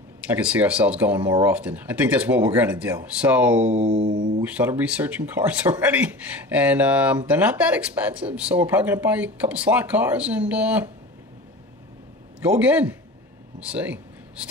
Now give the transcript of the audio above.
I can see ourselves going more often. I think that's what we're going to do. So we started researching cars already, and they're not that expensive. So we're probably going to buy a couple slot cars and go again. We'll see.